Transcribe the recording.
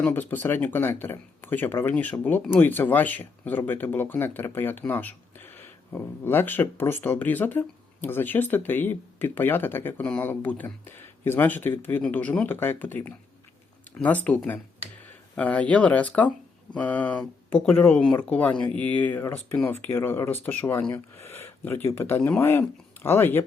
Безпосередньо конектори. Хоча правильніше було б, ну і це важче зробити було конектори паяти нашу. Легше просто обрізати, зачистити і підпаяти так, як воно мало б бути. І зменшити відповідну довжину, така, як потрібно. Наступне. Є ЛРС. По кольоровому маркуванню і розпіновці, розташуванню дротів питань немає, але є.